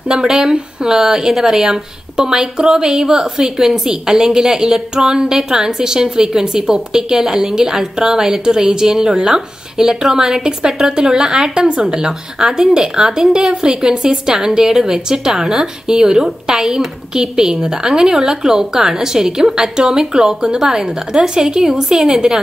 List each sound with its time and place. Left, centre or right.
0.1 s speech: centre